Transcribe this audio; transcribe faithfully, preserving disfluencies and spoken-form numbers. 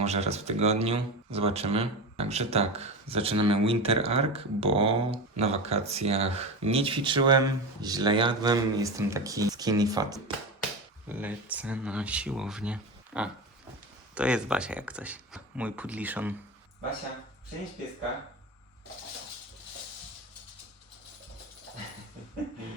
Może raz w tygodniu. Zobaczymy. Także tak, zaczynamy Winter Arc, bo na wakacjach nie ćwiczyłem, źle jadłem, jestem taki skinny fat. Lecę na siłownię. A, to jest Basia jak coś. Mój pudliszon. Basia, przynieś pieska.